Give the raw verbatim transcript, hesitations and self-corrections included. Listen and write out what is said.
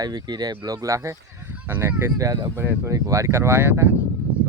આવી કીરે બ્લોગ લાખે અને ખેસરી આજ આપણે થોડીક વાડ કરવા આવ્યા હતા.